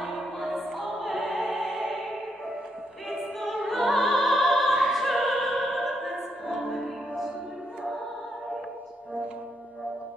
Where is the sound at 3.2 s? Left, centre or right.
Centre.